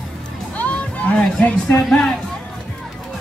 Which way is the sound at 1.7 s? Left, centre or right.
Centre.